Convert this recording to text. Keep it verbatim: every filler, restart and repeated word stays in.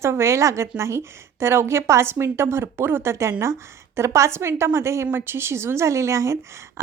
वेळ लागत नाही, तर अवघे पाच मिनटं भरपूर होतात त्यांना. तर पाच मिनटामध्ये हे मच्छी शिजून झालेले आहेत.